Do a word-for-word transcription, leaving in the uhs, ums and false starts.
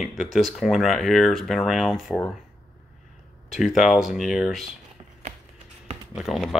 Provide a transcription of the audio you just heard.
That this coin right here has been around for two thousand years. Look on the back.